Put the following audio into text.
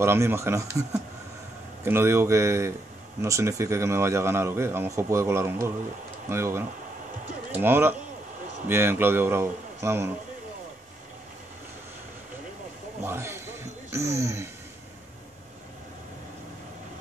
Para mí, más que nada. Que no digo que no signifique que me vaya a ganar o qué. A lo mejor puede colar un gol, oye. No digo que no. Como ahora. Bien, Claudio Bravo. Vámonos. Vale.